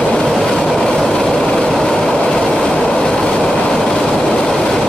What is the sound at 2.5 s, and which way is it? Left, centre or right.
Train, centre.